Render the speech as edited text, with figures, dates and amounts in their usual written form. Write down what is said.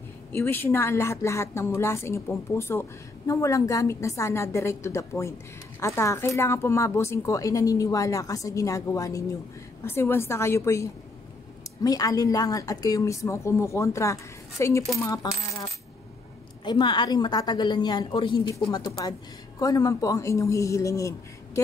I-wish nyo na ang lahat-lahat ng mula sa inyong pong puso na walang gamit na sana, direct to the point. At kailangan po mga bossing ko ay naniniwala ka sa ginagawa ninyo. Kasi once na kayo po may alinlangan at kayo mismo ang kumukontra sa inyo po mga pangarap, ay maaaring matatagalan yan or hindi po matupad kung ano man po ang inyong hihilingin.